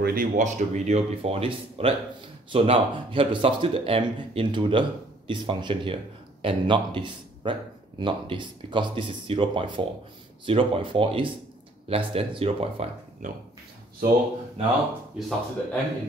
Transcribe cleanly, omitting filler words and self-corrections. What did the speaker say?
Already watched the video before this, alright? So now you have to substitute the m into this function here and not this, right? Not this, because this is 0.4. 0.4 is less than 0.5. No. So now you substitute the m.